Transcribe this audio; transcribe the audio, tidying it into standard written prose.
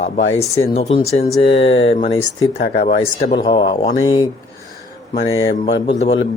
বা এই নতুন চেঞ্জে মানে স্থির থাকা বা স্টেবল হওয়া অনেক মানে বলতে বলে।